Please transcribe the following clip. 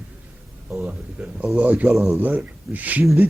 Allah'a Ekber. Allah'a Ekber anladılar. Şimdi.